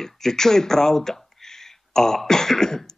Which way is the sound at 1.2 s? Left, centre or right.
Centre.